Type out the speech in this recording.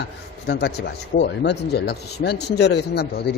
부담 갖지 마시고 얼마든지 연락 주시면 친절하게 상담 도와드리겠습니다.